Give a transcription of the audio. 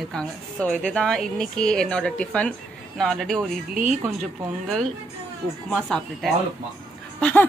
இருக்காங்க. ஸோ இதுதான் இன்னைக்கு என்னோட டிஃபன். நான் ஆல்ரெடி ஒரு இட்லி, கொஞ்சம் பொங்கல், உப்புமா சாப்பிட்டுட்டேன். பால் உப்புமா.